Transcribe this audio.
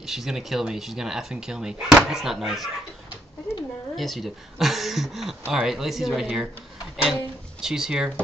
She's gonna kill me. She's gonna effing kill me. That's not nice. I did not. Yes, you did. Alright, Lacey's right here. And she's here.